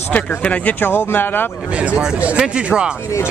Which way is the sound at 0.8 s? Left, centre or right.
Left.